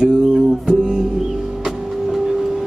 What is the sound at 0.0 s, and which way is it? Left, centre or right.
Music, centre.